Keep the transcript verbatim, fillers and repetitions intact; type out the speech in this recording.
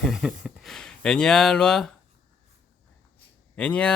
애니야, 일로와. 애니야.